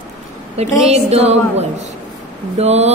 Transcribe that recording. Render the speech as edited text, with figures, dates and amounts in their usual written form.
Trace the words. Dog.